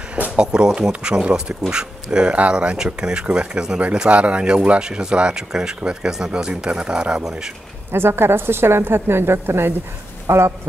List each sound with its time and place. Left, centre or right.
0.4 s speech: centre
7.9 s a woman's voice: right
10.2 s speech: right